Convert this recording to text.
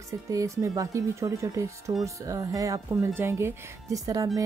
सकते हैं इसमें बाकी भी छोटे छोटे स्टोर्स है, आपको मिल जाएंगे। जिस तरह मैं।